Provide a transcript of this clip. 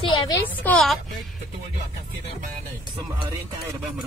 See, I will score. ទទួលយកអាកាសធាតុបានទេសូមរាងកាយរបស់មនុស្ស។